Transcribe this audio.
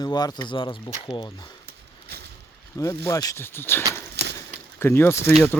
Не варто зараз, бо холодно. Ну, як бачите, тут каньйон стає.